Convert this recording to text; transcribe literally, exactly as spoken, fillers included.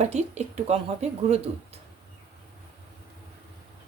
বাটির একটু কম হবে গুঁড়ো দুধ।